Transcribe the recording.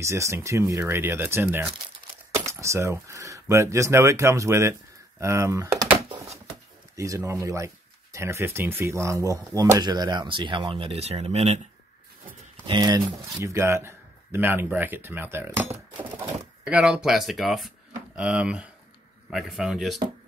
Existing 2-meter radio that's in there. So, but just know it comes with it. These are normally like 10 or 15 feet long. We'll measure that out and see how long that is here in a minute. And you've got the mounting bracket to mount that. I got all the plastic off. Microphone just